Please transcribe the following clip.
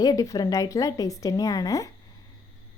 Different ആയിട്ടുള്ള taste തന്നെയാണ്.